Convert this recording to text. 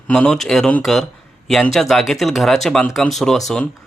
मनोज एरुणकर यांच्या जागेतील घराचे बांधकाम सुरू असून.